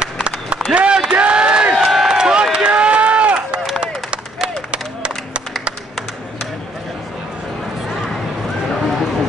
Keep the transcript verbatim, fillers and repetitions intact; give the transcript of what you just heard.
Yeah, Dave! Fuck yeah!